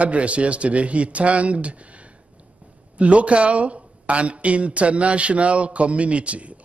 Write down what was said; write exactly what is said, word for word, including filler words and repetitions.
Address yesterday, he thanked local and international community.